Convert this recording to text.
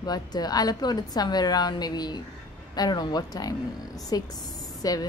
But I'll upload it somewhere around maybe, I don't know what time, 6, 7.